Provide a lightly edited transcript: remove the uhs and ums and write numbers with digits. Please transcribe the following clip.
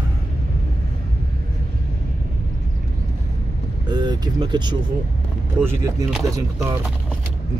كيف ما كتشوفوا ال projet ديال 32 هكتار.